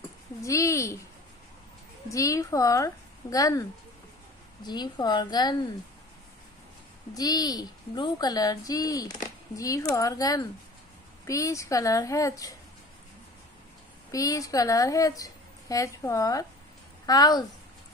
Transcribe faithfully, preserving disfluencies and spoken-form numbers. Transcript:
G. G for gun. G for gun. G. Blue color G. G for gun. Peach color H. Peach color H. H for house.